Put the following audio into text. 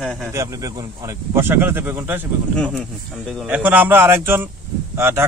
এতে আপনি বেগুন অনেক বর্ষাকালে যে বেগুনটা সে বেগুনটা। এখন আমরা আরেকজন ঢাকা।